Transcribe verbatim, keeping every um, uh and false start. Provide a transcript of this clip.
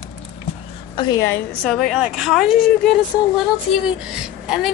Okay guys, so but you're like, how did you get a so little T V? And then